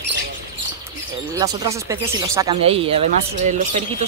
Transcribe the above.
Las otras especies y los sacan de ahí. Además, los periquitos